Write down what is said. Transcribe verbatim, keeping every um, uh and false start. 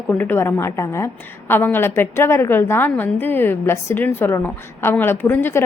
கொண்டுட்டு வர மாட்டாங்க. அவங்கள பெற்றவர்கள் தான் வந்து பிளஸ்டுன்னு சொல்லணும். அவங்கள புரிஞ்சுக்கிற.